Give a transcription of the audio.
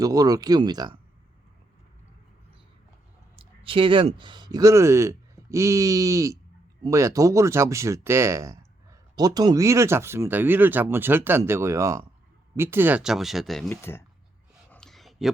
요거를 끼웁니다. 최대한 이거를 이 뭐야 도구를 잡으실 때 보통 위를 잡습니다. 위를 잡으면 절대 안 되고요. 밑에 잡으셔야 돼요. 밑에.